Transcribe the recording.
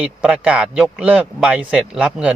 ประกาศยกเลิกใบเสร็จรับเงิน